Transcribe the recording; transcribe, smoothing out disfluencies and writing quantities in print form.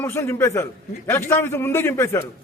సమక్షంలో చింపేశారు, election officer ముందే చింపేశారు.